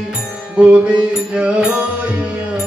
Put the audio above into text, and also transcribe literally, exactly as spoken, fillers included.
বলে যাই।